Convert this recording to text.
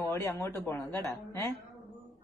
ഓടി അങ്ങോട്ട് പോണം കേട്ടാ.